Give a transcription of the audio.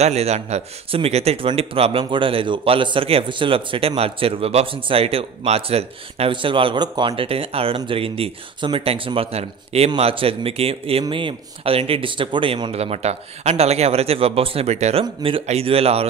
లేదా అంటున్నారు. సో మీకైతే ఎటువంటి ప్రాబ్లం కూడా లేదు. వాళ్ళు వచ్చేసరికి అఫీషియల్ వెబ్సైటే మార్చారు, web option site మార్చలేదు. నా విషయాలు వాళ్ళు కూడా కాంటాక్ట్ అయ్యి అడగడం జరిగింది. సో మీరు టెన్షన్ పడుతున్నారు, ఏం మార్చలేదు, మీకు ఏమి అదేంటి డిస్టర్బ్ కూడా ఏమి ఉండదు అనమాట. అండ్ అలాగే ఎవరైతే వెబ్ ఆప్షన్ పెట్టారో మీరు 5,600.